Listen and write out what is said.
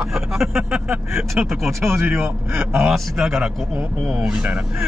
ちょっとこう帳尻を合わしながらこう、おおみたいな。